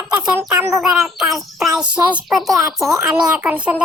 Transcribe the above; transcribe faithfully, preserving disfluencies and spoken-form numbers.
দেখতেছেন তাম্বু গাড়ার কাজ প্রায় শেষ পথে আছে। আমি এখন সুন্দর।